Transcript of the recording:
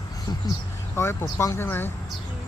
เอาไว้ปกป้องใช่ไหม